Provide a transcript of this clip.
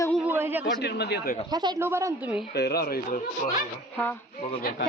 मध्ये येतोय का? ह्या साईडला उभा राहा ना तुम्ही. ए, राह रे इकडं, राह रे. हा. बघ बरं काय.